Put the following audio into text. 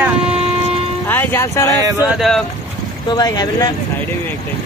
I ঝাল ছাড়া তো ভাই খাবেন না? সাইডে।